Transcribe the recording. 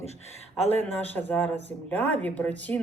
Але наша зараз земля вібраційно.